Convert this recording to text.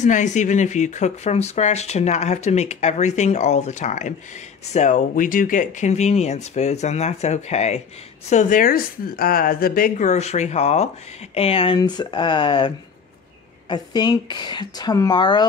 Nice, even if you cook from scratch, to not have to make everything all the time. So we do get convenience foods, and that's okay. So there's the big grocery haul, and I think tomorrow.